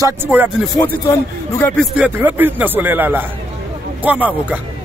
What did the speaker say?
Chak ti mo y ap di nou fon ti tann, nou gen plis ke 30 minit nan solèy la la. Kòm avoka.